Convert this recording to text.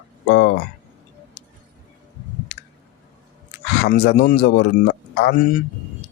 ক। হামজা নুন জবর আন।